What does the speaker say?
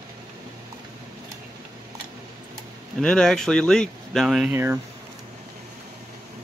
And it actually leaked down in here.